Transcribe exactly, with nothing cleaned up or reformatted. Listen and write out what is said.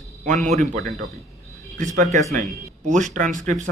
One more important topic, CRISPR Cas nine, post transcription.